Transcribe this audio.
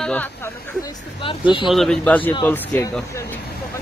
Lata, na pewno jest to bardziej Cóż może być bardziej polskiego?